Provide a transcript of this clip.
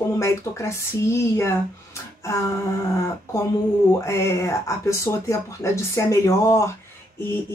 Como meritocracia, como a pessoa ter a oportunidade de ser a melhor e